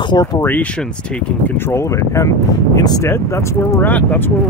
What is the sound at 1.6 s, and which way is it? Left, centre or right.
Speech, left.